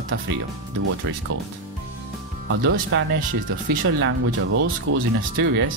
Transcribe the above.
Está frío, the water is cold. Although Spanish is the official language of all schools in Asturias,